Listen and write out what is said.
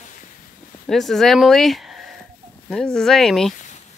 This is Emily. This is Amy.